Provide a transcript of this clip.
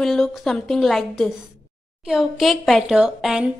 Will look something like this. Take your cake batter and